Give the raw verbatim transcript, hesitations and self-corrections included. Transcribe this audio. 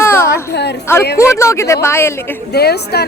ಅವಳು ಕೂದ್ಲು ಹೋಗಿದೆ ಬಾಯಲ್ಲಿ. ದೇವಸ್ಥಾನ.